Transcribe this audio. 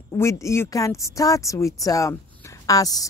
You can start with as